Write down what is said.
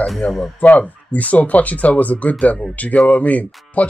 And the other. Bruv, we saw Pochita was a good devil. Do you get what I mean?